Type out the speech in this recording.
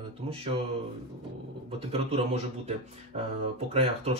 Тому що бо температура може бути по краях трошки.